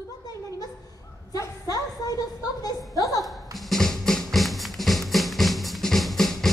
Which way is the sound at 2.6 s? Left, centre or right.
Left.